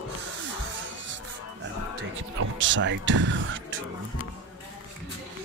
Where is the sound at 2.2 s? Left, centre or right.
Right.